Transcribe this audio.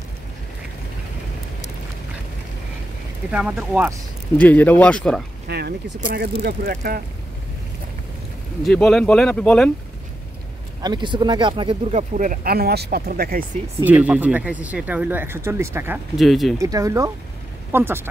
এটা আমাদের ওয়াশ। জি জি, এটা ওয়াশ করা। হ্যাঁ, আমি কিছুক্ষণ আগে দুর্গাপুরের একটা, জি বলেন বলেন, আপনি বলেন। আমি কিছুক্ষণ আগে আপনাকে দুর্গাপুরের আনওয়াশ পাথর দেখাইছি, সিঙ্গেল পাথর দেখাইছি, সেটা হইলো 140 টাকা। জি জি। এটা হইলো 50 টাকা।